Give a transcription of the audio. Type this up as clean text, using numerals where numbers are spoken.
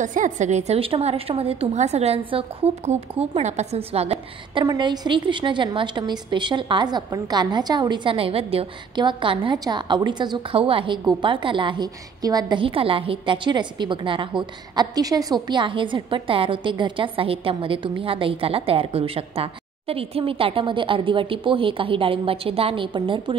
कसे आहात सगळे? चविष्ट महाराष्ट्रामध्ये तुम्हा सगळ्यांचं खूप खूप खूप मनापासून स्वागत. तर मंडळी, श्रीकृष्ण जन्माष्टमी स्पेशल आज आपण कान्हाच्या आवडीचा नैवेद्य किंवा कान्हाच्या आवडीचा जो खाऊ आहे, गोपाळकाला आहे किंवा दहीकाला आहे, त्याची रेसिपी बघणार आहोत. अतिशय सोपी आहे, झटपट तयार होते. घरच्या साहित्यामध्ये तुम्ही हा दहीकाला तयार करू शकता. तर इथे मी ताटामध्ये अर्धी वाटी पोहे, काही डाळिंबाचे दाणे, पंढरपुरी.